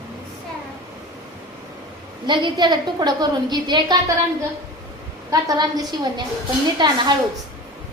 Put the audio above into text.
लगेच त्याचा तुकडं करून घेते. कातर आण ग, कातर आण ग शिवण्या, पण नीट आण हळूच.